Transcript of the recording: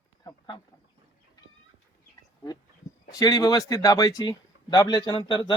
थांब, थांब, थांब. शेळी व्यवस्थित दाबायची. दाबल्याच्या नंतर.